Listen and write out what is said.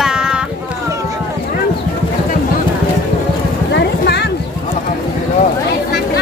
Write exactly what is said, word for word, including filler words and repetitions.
Laris, Mang. Alhamdulillah.